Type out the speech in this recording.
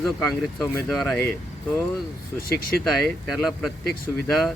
जो काँग्रेसचा उमेदवार आहे तो सुशिक्षित आहे, त्याला प्रत्येक सुविधा.